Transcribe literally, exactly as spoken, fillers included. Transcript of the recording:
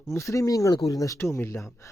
മുസ്ലിമീങ്ങൾക്കൊരു നഷ്ടവുമില്ല.